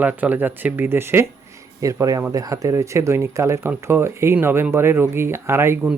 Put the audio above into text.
চলে যাচ্ছে বিদেশে। এরপরে আমাদের হাতে রয়েছে দৈনিক কালের কণ্ঠ, এই নভেম্বরে রোগী 2.5 গুণ।